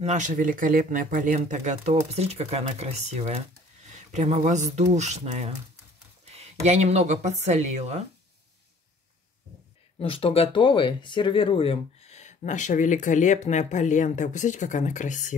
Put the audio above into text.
Наша великолепная полента готова. Посмотрите, какая она красивая. Прямо воздушная. Я немного подсолила. Ну что, готовы? Сервируем. Наша великолепная полента. Посмотрите, как она красивая.